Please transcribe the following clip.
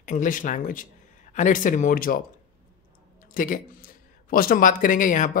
English language and it's a remote job. ठीक है, first हम बात करेंगे यहाँ पर।